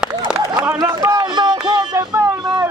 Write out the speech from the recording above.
¡Palmas, palmas, gente, palmas!